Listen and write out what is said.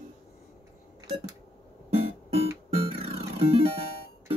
(no speech)